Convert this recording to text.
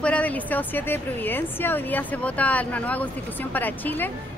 Fuera del Liceo 7 de Providencia, hoy día se vota una nueva constitución para Chile.